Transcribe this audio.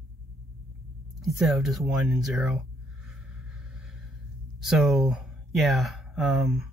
instead of just 1 and 0. So yeah,